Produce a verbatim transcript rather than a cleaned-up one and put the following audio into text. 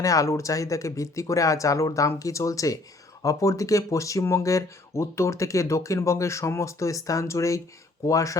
আলুর চাহিদাকে ভিত্তি করে আজ আলুর দাম কি চলছে। অপরদিকে পশ্চিমবঙ্গের উত্তর থেকে দক্ষিণবঙ্গের সমস্ত স্থান জুড়েই কুয়াশা।